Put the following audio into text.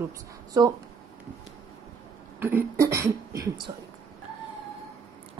Groups. So sorry.